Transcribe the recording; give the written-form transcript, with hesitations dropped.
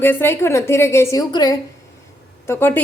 Gas રાખ્યો ને ધીરે ગેસ ઉકરે તો કઢી.